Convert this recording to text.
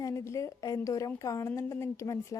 ഞാനിതിൽ എന്തോരം കാണുന്നുണ്ടെന്ന് എനിക്ക് മനസ്സിലാവും.